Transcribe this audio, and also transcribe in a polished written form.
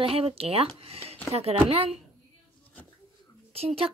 해볼게요. 자, 그러면 친척.